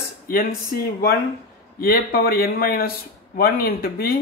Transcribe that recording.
nc1 a power n minus 1 into b.